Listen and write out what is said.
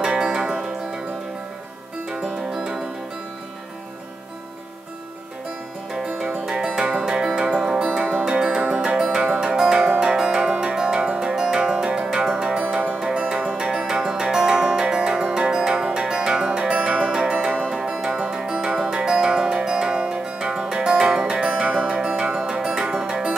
(no speech)